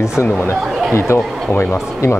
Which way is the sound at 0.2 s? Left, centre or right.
Left.